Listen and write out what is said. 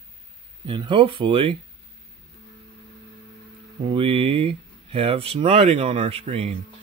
And hopefully we have some writing on our screen.